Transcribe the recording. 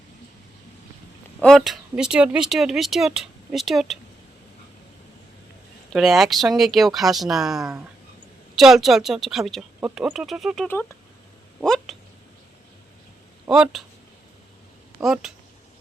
ওঠ বৃষ্টি, ওঠ বৃষ্টি, ওঠ বৃষ্টি, ওঠ বৃষ্টি, ওঠ। তোরা একসঙ্গে কেউ খাস না। চল চল চল চল, খাবি চল। ওঠ ওঠ ওঠ ওঠ ওঠ ওঠ ওঠ ওঠ ওঠ।